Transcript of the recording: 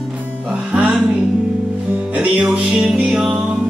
Behind me and the ocean beyond.